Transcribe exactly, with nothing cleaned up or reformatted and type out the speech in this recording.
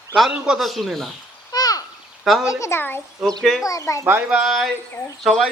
কারুর কথা শুনে না। হ্যাঁ। তাহলে Okay, bye bye সবাই।